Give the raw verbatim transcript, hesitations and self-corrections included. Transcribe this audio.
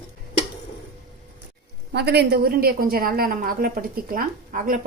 முதல்ல இந்த உருண்டையை கொஞ்சம் நல்லா நம்ம அகலப்படுத்திக்கலாம். அகல.